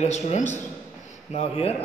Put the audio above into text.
Dear students, now here